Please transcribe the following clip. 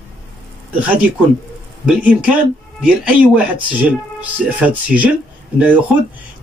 غادي يكون بالإمكان ديال اي واحد سجل في هذا السجل انه ياخذ.